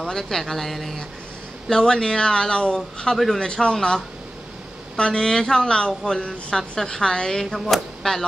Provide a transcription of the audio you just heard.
ว่าจะแจกอะไรอะไรเงี้ย แล้ววันนี้นะคะเราเข้าไปดูในช่องเนาะ ตอนนี้ช่องเราคน Subscribe ทั้งหมด